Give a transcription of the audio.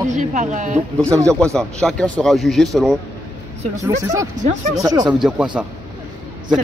Jugé par, Donc ça veut dire quoi ça? Chacun sera jugé selon. Selon ses actes. Bien sûr. Ça veut dire quoi ça?